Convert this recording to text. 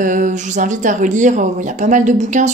Je vous invite à relire, il y a pas mal de bouquins.